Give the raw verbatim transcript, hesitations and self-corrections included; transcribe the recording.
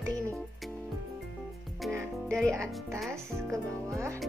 Ini. Nah, dari atas ke bawah.